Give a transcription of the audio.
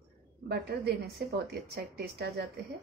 Butter देने से बहुत ही अच्छा एक टेस्ट आ जाते हैं।